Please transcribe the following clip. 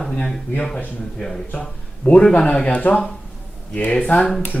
그냥 의역하시면 돼요. 알겠죠? 뭐를 가능하게 하죠? 예산.